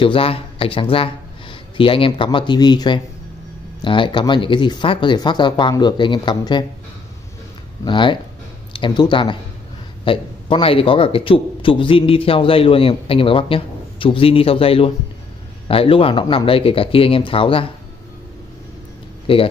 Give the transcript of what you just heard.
Chiếu ra, ánh sáng ra thì anh em cắm vào tivi cho em. Đấy, cắm vào những cái gì phát có thể phát ra quang được thì anh em cắm cho em. Đấy, em rút ra này. Đấy, con này thì có cả cái chụp zin đi theo dây luôn anh em và các bác nhé. Chụp zin đi theo dây luôn. Đấy, lúc nào nó cũng nằm đây, kể cả khi anh em tháo ra. Kể cả.